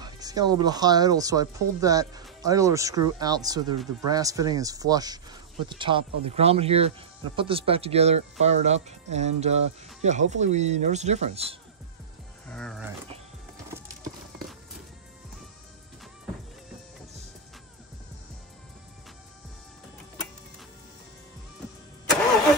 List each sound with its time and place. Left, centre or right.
0.0 s speech: centre
12.4 s speech: centre